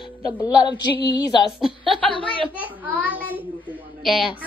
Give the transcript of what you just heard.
The blood of Jesus. Hallelujah. Yes.